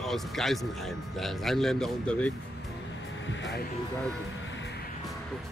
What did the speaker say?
Aus Geisenheim, der Rheinländer unterwegs.